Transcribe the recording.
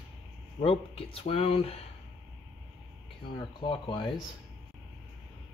Rope gets wound counterclockwise.